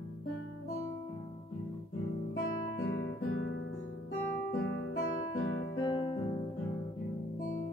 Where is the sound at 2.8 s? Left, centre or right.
Left.